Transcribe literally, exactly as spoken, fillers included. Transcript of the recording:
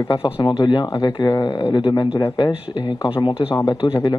Pas forcément de lien avec le, le domaine de la pêche. Et quand je montais sur un bateau, j'avais le